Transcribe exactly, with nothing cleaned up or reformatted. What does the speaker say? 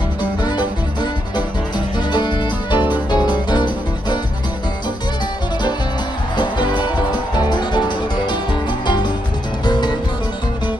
(no speech)